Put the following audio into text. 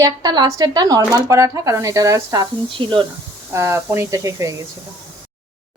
একটা লাস্টেরটা নর্মাল পরাঠা, কারণ এটার আর স্টাফিং ছিল না, পনিরটা শেষ হয়ে গেছিলো।